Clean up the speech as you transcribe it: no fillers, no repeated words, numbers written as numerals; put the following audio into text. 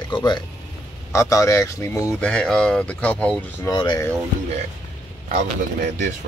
Go back. I thought it actually moved the cup holders and all that. It don't do that. I was looking at this.